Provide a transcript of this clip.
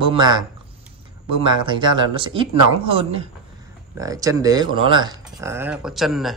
Bơm màng thành ra là nó sẽ ít nóng hơn nhé. Đấy, chân đế của nó này, đấy, có chân này.